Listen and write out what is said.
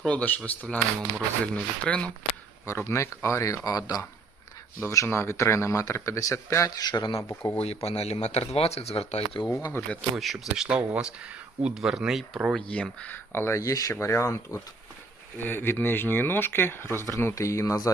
Продаж виставляємо морозильну вітрину, виробник Аріада. Довжина вітрини 1,55 м, ширина бокової панелі 1,20 м. Звертайте увагу для того, щоб зайшла у вас у дверний проєм. Але є ще варіант от від нижньої ножки розвернути її на.